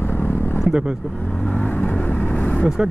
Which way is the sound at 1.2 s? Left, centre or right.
Left.